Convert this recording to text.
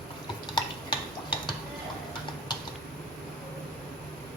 (no speech)